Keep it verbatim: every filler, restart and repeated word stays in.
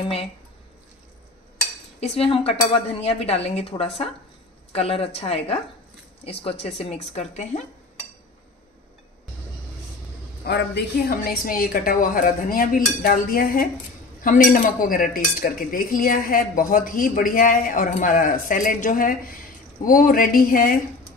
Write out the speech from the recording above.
में। इसमें हम कटा हुआ धनिया भी डालेंगे, थोड़ा सा कलर अच्छा आएगा। इसको अच्छे से मिक्स करते हैं। और अब देखिए हमने इसमें ये कटा हुआ हरा धनिया भी डाल दिया है। हमने नमक वगैरह टेस्ट करके देख लिया है, बहुत ही बढ़िया है। और हमारा सैलेड जो है वो रेडी है।